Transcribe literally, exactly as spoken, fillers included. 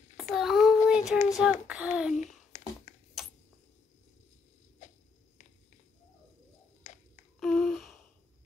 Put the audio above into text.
So hopefully it turns out good. Mm.